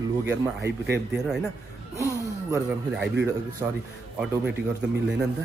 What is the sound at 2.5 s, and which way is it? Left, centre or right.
A man's voice, centre.